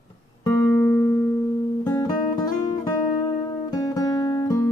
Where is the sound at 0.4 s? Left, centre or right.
Centre.